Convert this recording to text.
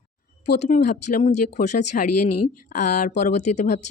প্রথমে ভাবছিলাম যে খোসা ছাড়িয়ে নিই, আর পরবর্তীতে ভাবছি।